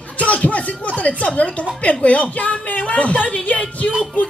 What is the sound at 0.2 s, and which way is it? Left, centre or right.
Music, left.